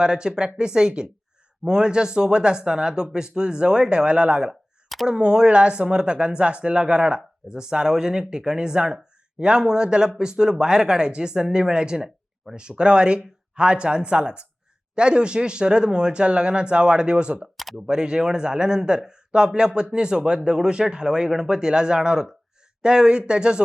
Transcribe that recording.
गोळीबाराची प्रॅक्टिसही केली. मोहोळच्या सोबत असताना तो पिस्तूल जवळ ठेवायला लागला, पण मोहोळला समर्थकांचा असलेला गराडा, त्याचं सार्वजनिक ठिकाणी जाणं यामुळं त्याला पिस्तूल बाहेर काढायची संधी मिळायची नाही. पण शुक्रवारी हा चान्स आलाच. त्या दिवशी शरद मोहोळच्या लग्नाचा वाढदिवस होता. दुपारी जेवण झाल्यानंतर तो आपल्या पत्नीसोबत दगडूशेठ हलवाई गणपतीला जाणार होता. त्यावेळी त्याच्यासोबत